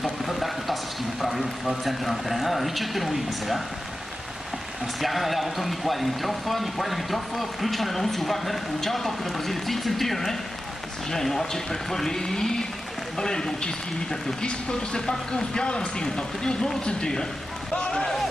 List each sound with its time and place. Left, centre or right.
0.2 s a sound: centre
1.2 s speech: centre
5.0 s speech: centre